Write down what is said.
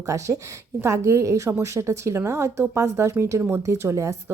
আসে, কিন্তু আগে এই সমস্যাটা ছিল না, হয়তো 5-10 মিনিটের মধ্যেই চলে আসতো।